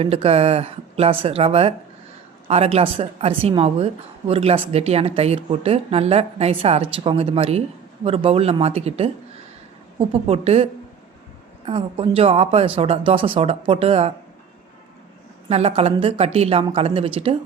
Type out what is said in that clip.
2 class ரவை, அரை class அரிசி மாவு, 1 கிளாஸ் கெட்டியான தயிர் போட்டு நல்லா நைஸாக அரைச்சிக்கோங்க. இது மாதிரி ஒரு பவுலில் மாற்றிக்கிட்டு உப்பு போட்டு கொஞ்சம் ஆப்ப சோடா, தோசை சோடா போட்டு நல்லா கலந்து கட்டி இல்லாமல் கலந்து வச்சுட்டு.